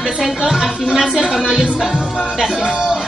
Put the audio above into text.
Presento a Gimnasia Alpamayo Spa. Gracias.